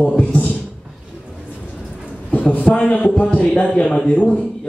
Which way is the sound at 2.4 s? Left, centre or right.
Left.